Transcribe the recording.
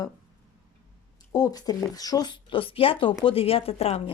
Обстрілів з 6, з 5 по 9 травня.